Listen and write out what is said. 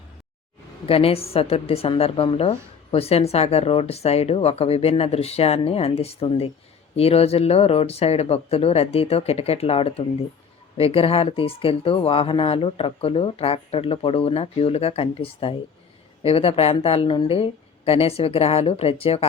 గణేష్ చతుర్థి సందర్భంలో Hussain Sagar road side ఒక విభిన్న దృశ్యాన్ని అందిస్తుంది. ఈ రోజుల్లో రోడ్డు సైడ్ భక్తులు రద్దీతో కిటకిటలాడుతుంది. విగ్రహాలు తీసుకెళ్తూ వాహనాలు, ట్రక్కులు, ట్రాక్టర్లు పొడవునా క్యూలుగా కనిపిస్తాయి. వివిధ ప్రాంతాల నుండి గణేష్ విగ్రహాలు ప్రత్యేక.